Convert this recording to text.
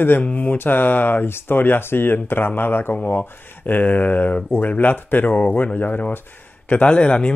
De mucha historia así entramada como Übel Blatt, pero bueno, ya veremos qué tal. El anime.